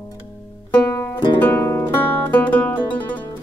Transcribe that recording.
(no speech)